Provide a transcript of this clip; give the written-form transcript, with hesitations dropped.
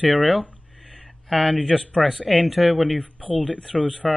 Serial, and you just press enter when you've pulled it through as far